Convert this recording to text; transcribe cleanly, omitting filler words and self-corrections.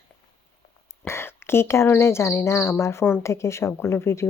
কী কারণে জানি না, আমার ফোন থেকে সবগুলো ভিডিও।